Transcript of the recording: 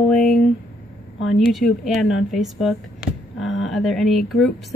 On YouTube and on Facebook? Are there any groups